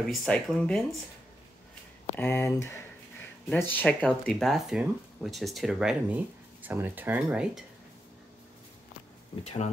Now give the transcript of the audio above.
Recycling bins. And let's check out the bathroom, which is to the right of me. So I'm going to turn right. Let me turn on.